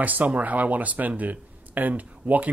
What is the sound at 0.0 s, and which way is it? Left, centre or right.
Speech, right.